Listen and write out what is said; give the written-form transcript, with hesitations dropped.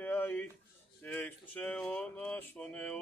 Αΐ, και εις τους αιώνας των αιώνων.